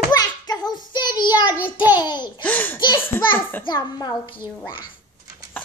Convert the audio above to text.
Whacked the whole city on his page. This was the Moby Raft.